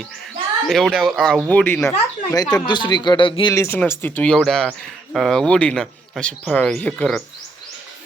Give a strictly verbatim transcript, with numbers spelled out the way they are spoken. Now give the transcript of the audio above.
एवढ्या आ, ओढीनं, नाहीतर दुसरीकडं गेलीच नसती तू एवढ्या अ, ओढीनं अशी फ हे करत.